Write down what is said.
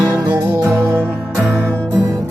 Вину.